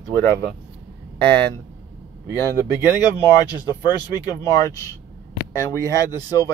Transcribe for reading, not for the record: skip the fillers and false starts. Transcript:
Whatever. And we are in the beginning of March. It's the first week of March, and we had the Silver.